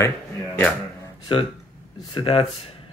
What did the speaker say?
Right? Yeah. Yeah. So that's.